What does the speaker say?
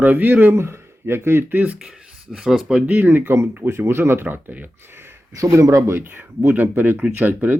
Провіримо, який тиск з розподільником, ось уже на тракторі. Що будемо робити? Будемо переключати.